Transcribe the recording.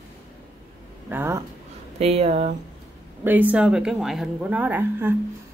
Đó, thì đi sơ về cái ngoại hình của nó đã ha.